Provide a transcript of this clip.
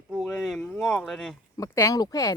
ปลูกเลยนี่ งอกเลยนี่ บักแตงลูกแพร